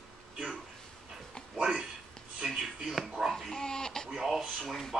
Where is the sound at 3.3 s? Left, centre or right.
Centre.